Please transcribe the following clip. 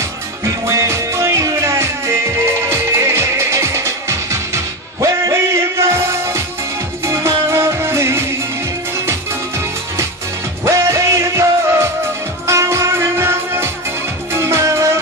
Been waiting for you night and day. Where do you go, my lovely? Where do you go? I wanna know, my